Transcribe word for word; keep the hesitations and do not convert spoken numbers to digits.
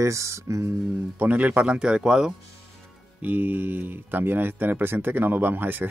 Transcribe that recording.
Es mmm, ponerle el parlante adecuado y también hay que tener presente que no nos vamos a exceder.